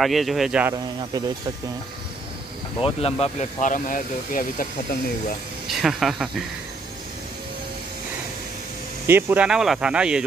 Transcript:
आगे जो है जा रहे हैं, यहाँ पे देख सकते हैं। बहुत लंबा प्लेटफार्म है जो कि अभी तक ख़त्म नहीं हुआ। ये पुराना वाला था ना, ये जो।